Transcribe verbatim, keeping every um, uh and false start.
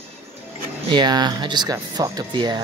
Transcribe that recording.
Yeah, I just got fucked up the ass.